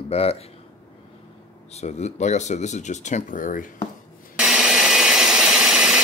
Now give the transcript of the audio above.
Back. So like I said, this is just temporary.